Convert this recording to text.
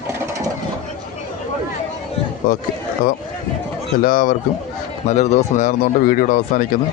Okay, അപ്പം എല്ലാവർക്കും നല്ലൊരു ദിവസം നേർന്നുകൊണ്ട് വീഡിയോ അവസാനിക്കുന്നു.